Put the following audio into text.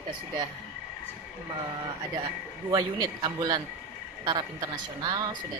Kita sudah ada 2 unit ambulan taraf internasional sudah.